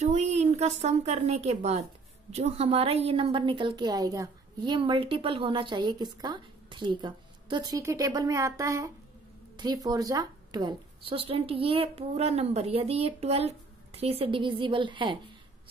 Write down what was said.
जो ये इनका सम करने के बाद जो हमारा ये नंबर निकल के आएगा, ये मल्टीपल होना चाहिए किसका, 3 का। तो 3 के टेबल में आता है 3 4 जा 12। सो स्टूडेंट ये पूरा नंबर यदि ये 12 3 से डिविजिबल है।